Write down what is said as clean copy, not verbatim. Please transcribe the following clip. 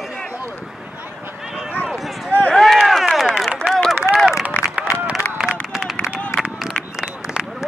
Yeah! Go, go!